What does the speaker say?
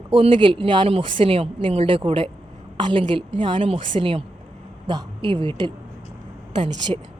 ഒന്നുകിൽ ഞാനും മുഹ്സിനയും നിങ്ങളുടെ കൂടെ, അല്ലെങ്കിൽ ഞാനും മുഹ്സിനയും ദാ ഈ വീട്ടിൽ തനിച്ച്.